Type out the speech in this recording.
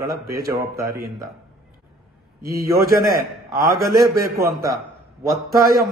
ಬೇಜವಾಬ್ದಾರಿಯಿಂದ. ಈ ಯೋಜನೆ ಆಗಲೇಬೇಕು ಅಂತ ಒತ್ತಾಯ.